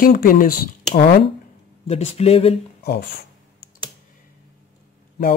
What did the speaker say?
Pin is on, the display will off. Now